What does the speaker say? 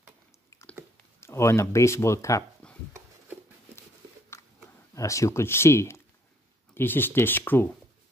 on a baseball cap. As you could see, this is the screw.